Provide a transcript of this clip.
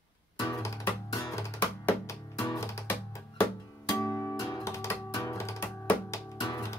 (no speech)